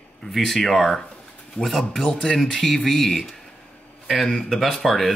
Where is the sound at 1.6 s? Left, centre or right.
Left.